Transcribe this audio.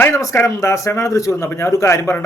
Hi നമസ്കാരം, ദാസനാണ് തൃശ്ശൂർ. അപ്പം ഞാൻ ഒരു കാര്യം പറയേണ്ട.